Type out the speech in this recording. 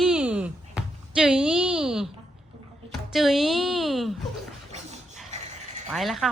จุ๋ย จุ๋ย ไปแล้วค่ะ